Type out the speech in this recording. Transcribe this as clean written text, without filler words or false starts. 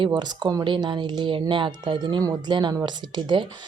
ಒರೆಸ್ಕೊಂಬಿಡಿ. ನಾನು ಇಲ್ಲಿ ಎಣ್ಣೆ ಹಾಕ್ತಾಯಿದ್ದೀನಿ. ಮೊದಲೇ ನಾನು ಒರೆಸಿಟ್ಟಿದ್ದೆ.